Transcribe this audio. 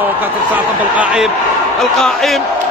كتصادم بالقائم، القائم.